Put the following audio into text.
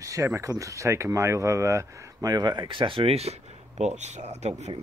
Shame I couldn't have taken my other accessories, but I don't think.